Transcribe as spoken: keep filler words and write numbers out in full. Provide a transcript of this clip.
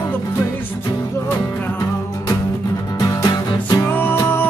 The place to the ground. Throw.